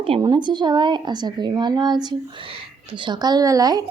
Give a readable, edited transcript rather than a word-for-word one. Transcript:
কেমন আছো সবাই? আশা করি ভালো আছো। তো সকালবেলায়।